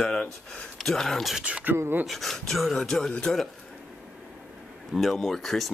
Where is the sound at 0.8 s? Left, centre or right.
Centre.